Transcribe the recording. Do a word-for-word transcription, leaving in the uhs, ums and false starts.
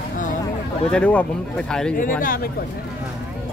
อ๋อไม่ได้กด เผื่อจะรู้ว่าผมไปถ่ายได้อยู่วัน เดี๋ยวไปกดนะ อ่า